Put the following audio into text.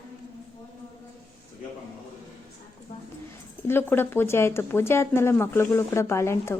ಇಲ್ಲೂ ಕೂಡ ಪೂಜೆ ಆಯಿತು. ಪೂಜೆ ಆದಮೇಲೆ ಮಕ್ಳುಗಳು ಕೂಡ ಬಾಳೆಹಣ್ಣು.